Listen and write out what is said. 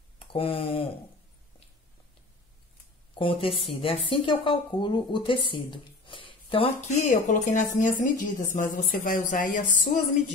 Com o tecido. É assim que eu calculo o tecido. Então, aqui eu coloquei nas minhas medidas, mas você vai usar aí as suas medidas.